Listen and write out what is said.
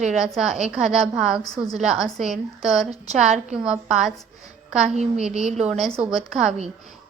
शरीराचा एखादा भाग सुजला असेल तर 4 किंवा 5 काही मिरी लोण्यासोबत खावी.